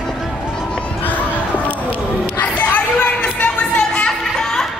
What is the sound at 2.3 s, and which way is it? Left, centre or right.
Music, left.